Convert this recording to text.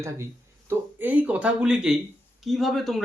থাকি। তো এই কথাগুলিকেই কিভাবে তোমরা